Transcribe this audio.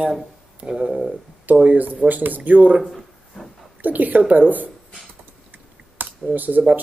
To jest właśnie zbiór takich helperów. Możemy sobie zobaczyć.